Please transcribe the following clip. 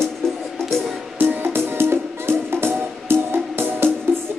(no speech)